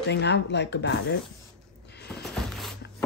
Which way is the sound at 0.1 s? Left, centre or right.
Left.